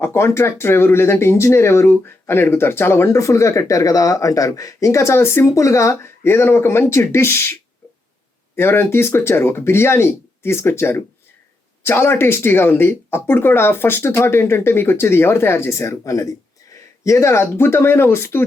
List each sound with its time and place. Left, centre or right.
0.0 s speech: left